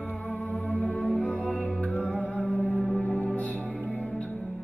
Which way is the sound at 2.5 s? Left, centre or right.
Left.